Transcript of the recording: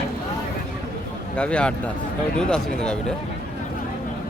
গাভি 8 দাঁত, তবে দুধ আছে কিন্তু গাভিটা।